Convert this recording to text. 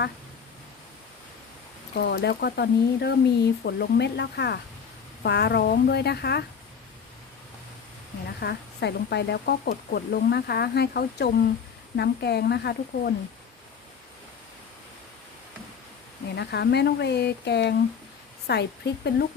ก็แล้วก็ตอนนี้เริ่มมีฝนลงเม็ดแล้วค่ะ ฟ้าร้องด้วยนะคะ นี่นะคะ ใส่ลงไปแล้วก็กดลงนะคะ ให้เขาจมน้ำแกงนะคะ ทุกคน นี่นะคะ แม่น้องเรแกงใส่พริกเป็นลูก